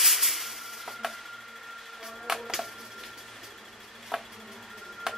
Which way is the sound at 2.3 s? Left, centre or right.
Centre.